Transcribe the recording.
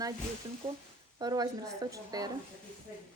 На дівчинку. Розмір 104.